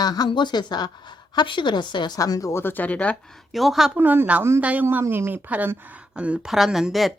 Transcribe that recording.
한 곳에서 합식을 했어요. 3두 5두짜리를. 요 화분은 나온다 영맘님이 팔았는데.